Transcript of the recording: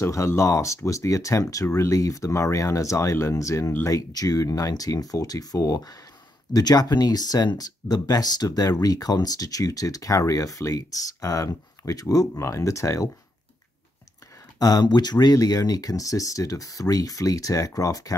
Her last was the attempt to relieve the Marianas Islands in late June 1944. The Japanese sent the best of their reconstituted carrier fleets, which, mind the tail, which really only consisted of three fleet aircraft